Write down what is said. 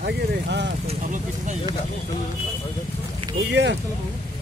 आगे रे। हाँ, हो गया।